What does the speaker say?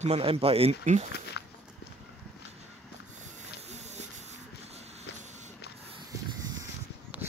Man ein paar Enten.